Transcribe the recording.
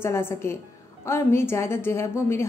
चला सके और मेरी जायदाद जो है वो मेरे।